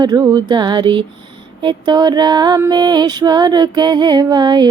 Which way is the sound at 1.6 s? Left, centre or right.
Centre.